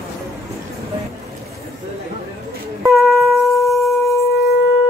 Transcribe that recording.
(no speech)